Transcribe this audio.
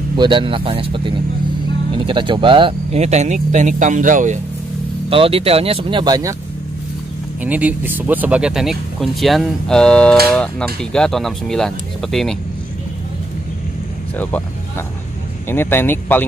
Badan nakalnya seperti ini. Ini kita coba. Ini teknik thumb draw ya. Kalau detailnya sebenarnya banyak. Ini disebut sebagai teknik kuncian 63 atau 69 seperti ini. Saya lupa. Nah, ini teknik paling